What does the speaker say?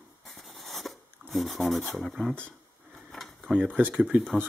On va pas en mettre sur la plinthe. Quand il n'y a presque plus de pinceau